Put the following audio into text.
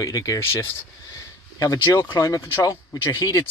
The gear shift. You have a dual climate control with your heated